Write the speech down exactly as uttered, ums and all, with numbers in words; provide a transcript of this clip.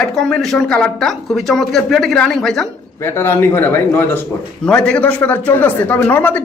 White combination কালারটা খুবই চমৎকার। পেয়ারটা কি রানিং ভাইজান? পেটা রানিং হয় না ভাই, নয় দশ পর। নয় থেকে দশ ফেদার চলতেছে, তবে নর্মালি।